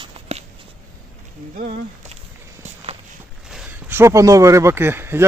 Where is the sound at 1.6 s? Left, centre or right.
Right.